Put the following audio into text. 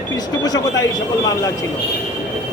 পৃষ্ঠপোষকতা এই সকল মামলা ছিল।